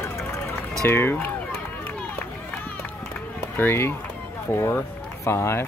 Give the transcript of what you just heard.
2, 3, 4, 5.